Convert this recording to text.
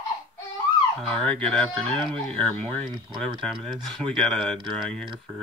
All right, good afternoon, or morning, whatever time it is. We got a drawing here for